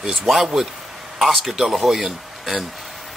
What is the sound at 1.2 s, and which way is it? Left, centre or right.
Speech, centre.